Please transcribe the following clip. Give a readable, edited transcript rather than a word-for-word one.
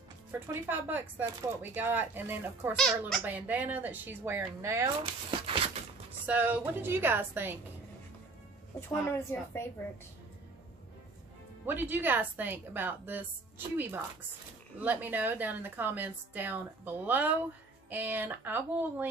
For 25 bucks, that's what we got. And then, of course, her little bandana that she's wearing now. So, what did you guys think? Which one was your favorite? What did you guys think about this Chewy box? Let me know down in the comments down below. And I will link